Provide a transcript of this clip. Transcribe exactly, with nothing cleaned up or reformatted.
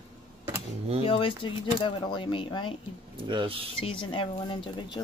Mm-hmm. You always do, you do that with all your meat, right? You Yes. season everyone individually.